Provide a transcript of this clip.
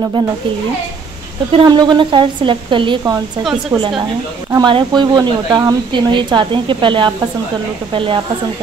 बहनों के लिए। तो फिर हम लोगों ने खैर सिलेक्ट कर लिए कौन सा किसको लेना है। हमारे यहाँ कोई वो नहीं होता, हम तीनों ये चाहते हैं कि पहले आप पसंद कर लो, तो पहले आप पसंद कर।